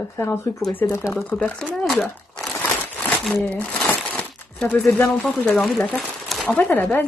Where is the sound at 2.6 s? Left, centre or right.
Left.